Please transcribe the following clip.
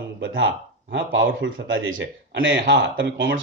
બધા હા પાવરફુલ થતા જાય છે. અને હા, તમે કોમર્સ.